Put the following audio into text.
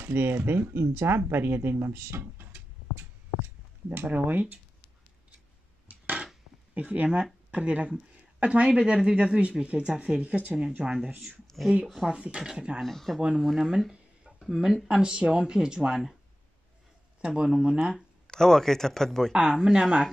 لێدەین ئینجا بەریەدەین بەم شێوە. لەبەرەوەی ئیتر ئێمە قردێلەکەم ئەتوانی بە دەرزی و دەزوویش بیکەی. جا سەیریکە چەندێ جوان دەرچوو. پێی خواستی کەسەکانە. ئێستا بۆ نمونە من ئەم شێوەم پێ جوانە. ئێستا بۆ نمونە ئەوە کەیتە پەت بۆی. من ئەمە.